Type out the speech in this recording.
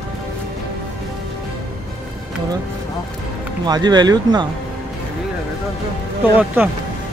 बरोबर, माझी व्हॅल्यूच ना. तो वता.